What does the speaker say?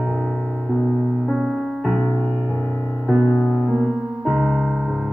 (no speech)